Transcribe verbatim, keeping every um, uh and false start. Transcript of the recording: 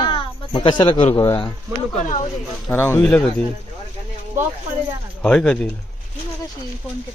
मग कशाला करू का? राहून तू इला कधी? बॉक्स मध्ये द्या ना. होय, कधी इला? मी मगाशी फोन.